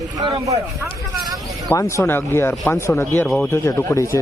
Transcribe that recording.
511, 511 ભાવ થયો છે. ટુકડી છે.